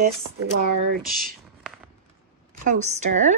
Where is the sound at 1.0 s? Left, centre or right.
Right.